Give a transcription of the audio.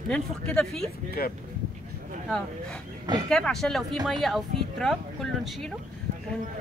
ننفخ كده فيه كاب. في الكاب عشان لو في مية أو في تراب كله نشيله.